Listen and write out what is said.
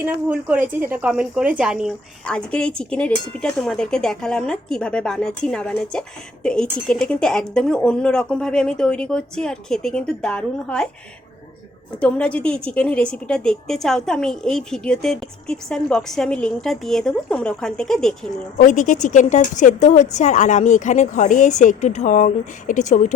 না ভুল করেছি সেটা কমেন্ট করে জানিও। আজকের এই চিকেনের রেসিপিটা তোমাদেরকে দেখালাম না কিভাবে বানাচ্ছি না বানাচ্ছি। তো এই চিকেনটা কিন্তু একদমই অন্য রকমভাবে আমি তৈরি করছি আর খেতে কিন্তু দারুণ হয়। তোমরা যদি এই চিকেনের রেসিপিটা দেখতে চাও তো আমি এই ভিডিওতে ডিসক্রিপশান বক্সে আমি লিঙ্কটা দিয়ে দেবো, তোমরা ওখান থেকে দেখে নিও। ওইদিকে চিকেনটা সেদ্ধ হচ্ছে আর আমি এখানে ঘরে এসে একটু ঢং, একটু ছবি।